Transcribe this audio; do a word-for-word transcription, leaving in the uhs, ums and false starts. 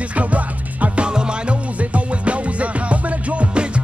Is corrupt. I follow my nose, it always knows it. Open a drawbridge.